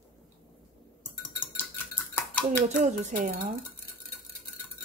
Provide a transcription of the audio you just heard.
그리고 저어주세요.